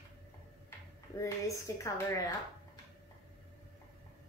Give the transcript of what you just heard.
This to cover it up.